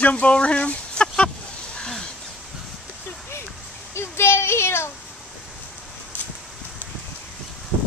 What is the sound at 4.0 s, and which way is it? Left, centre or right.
Child singing, left.